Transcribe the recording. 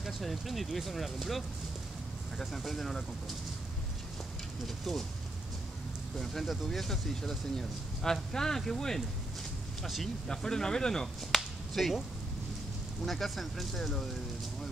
Casa de enfrente y tu viejo no la compró. La casa de enfrente no la compró. Del estudio. Pero enfrente a tu vieja sí, ya la señaron. Acá, qué bueno. ¿Ah, sí? ¿La fueron a ver o no? Sí. ¿Cómo? Una casa enfrente de lo de.